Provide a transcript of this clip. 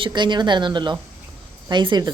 വിഷു കഴിഞ്ഞിട്ട് തരുന്നുണ്ടല്ലോ, പൈസ ഇട്ട്.